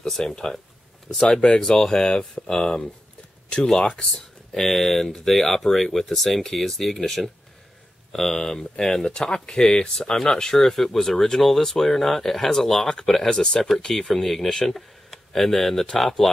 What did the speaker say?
The same time. The side bags all have two locks, and they operate with the same key as the ignition. And the top case, I'm not sure if it was original this way or not. It has a lock, but it has a separate key from the ignition. And then the top lock